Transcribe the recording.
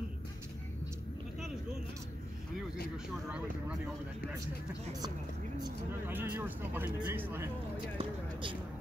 I thought it was going out. I knew it was going to go shorter. I would have been running over that direction. I knew you were still behind the baseline. Oh, yeah, you're right.